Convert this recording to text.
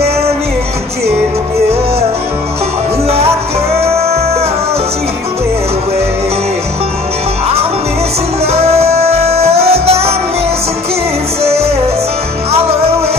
Down in Virginia, a blue-eyed girl, she went away. I miss your love, I miss your kisses. I love.